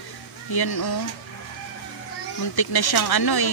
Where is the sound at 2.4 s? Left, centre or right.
Left.